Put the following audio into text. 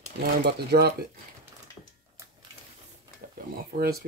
Now I'm about to drop it. I got my fresh.